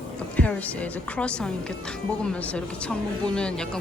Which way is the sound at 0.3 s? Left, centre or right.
Centre.